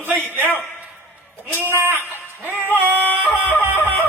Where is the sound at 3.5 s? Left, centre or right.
Left.